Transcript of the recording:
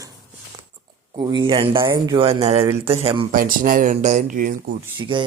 ഈ 2000 രൂപ നിലവിലത്തെ പെൻഷനായ 2000 രൂപയും കുടിശ്ശിക.